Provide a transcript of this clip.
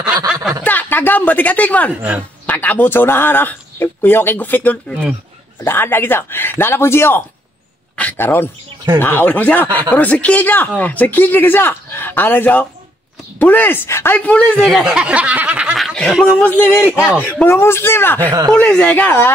Ta, tagam batik-atik man. Pag-abot sa unahan ah. Kuya kay gupit ko. Daan lagi sa. Nala po siya. Ah, karon. Naaw na siya. Pero si King na. Si King na siya. Ano siya? Pulis! Ay, pulis eh ka! Mga Muslim area. Mga Muslim na. Pulis eh ka.